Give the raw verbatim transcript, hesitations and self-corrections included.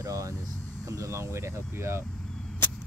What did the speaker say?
At all, and this comes a long way to help you out.